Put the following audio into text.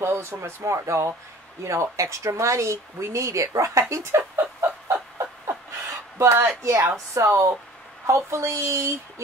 Clothes from a Smartdoll, you know, extra money, we need it, right? But yeah, so hopefully,